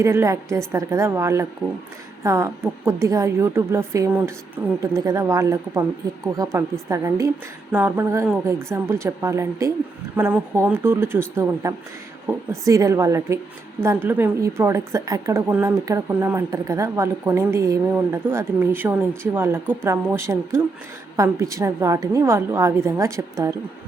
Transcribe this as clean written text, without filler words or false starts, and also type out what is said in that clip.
సీరియల్లో యాక్ట్ చేస్తారు కదా వాళ్ళకు, కొద్దిగా యూట్యూబ్లో ఫేమ్ ఉంటుంది కదా వాళ్ళకు ఎక్కువగా పంపిస్తాడండి. నార్మల్గా ఇంకొక ఎగ్జాంపుల్ చెప్పాలంటే మనము హోమ్ టూర్లు చూస్తూ ఉంటాం సీరియల్ వాళ్ళవి. దాంట్లో మేము ఈ ప్రోడక్ట్స్ ఎక్కడ కొన్నాం ఇక్కడ కొన్నాం అంటారు కదా, వాళ్ళు కొనింది ఏమీ ఉండదు. అది మీషో నుంచి వాళ్ళకు ప్రమోషన్కు పంపించిన వాటిని వాళ్ళు ఆ విధంగా చెప్తారు.